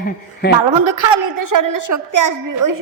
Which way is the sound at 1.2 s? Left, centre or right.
Right.